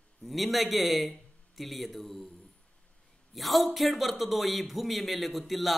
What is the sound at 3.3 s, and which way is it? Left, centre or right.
A man's voice, centre.